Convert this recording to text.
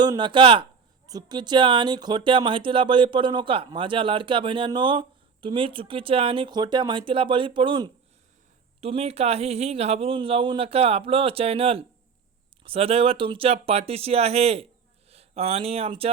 नका. चुकीच्या आणि खोट्या माहितीला बळी पडू नका. माझ्या लाडक्या बहिण्यांनो, तुम्ही चुकीच्या आणि खोट्या माहितीला बळी पडून तुम्ही काहीही घाबरून जाऊ नका. आपलं चॅनल सदैव तुमच्या पाठीशी आहे आणि आमच्या.